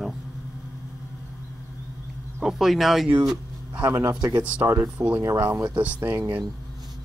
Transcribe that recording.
Hopefully now you have enough to get started fooling around with this thing and